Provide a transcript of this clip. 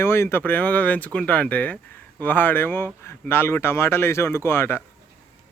ఏమో ఇంత ప్రేమగా పెంచుకుంటా అంటే వాడేమో 4 టమాటాలు వేసి వండుకోవట.